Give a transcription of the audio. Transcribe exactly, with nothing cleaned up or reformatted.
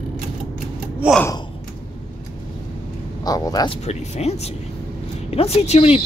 Whoa! Oh, well, that's pretty fancy. You don't see too many.